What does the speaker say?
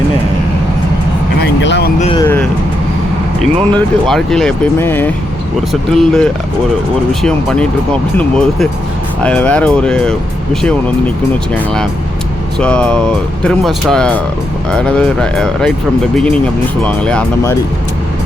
ஏன்னா இங்கெல்லாம் வந்து இன்னொன்று இருக்குது, வாழ்க்கையில் எப்பயுமே ஒரு செட்டில்டு ஒரு விஷயம் பண்ணிகிட்ருக்கோம் அப்படின்னும் போது அதில் வேறு ஒரு விஷயம் ஒன்று வந்து நிற்கும்னு வச்சுக்கோங்களேன். ஸோ திரும்ப அதாவது right from the beginning அப்படின்னு சொல்லுவாங்க இல்லையா, அந்த மாதிரி.